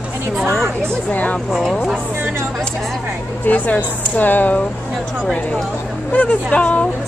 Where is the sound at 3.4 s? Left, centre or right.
Left.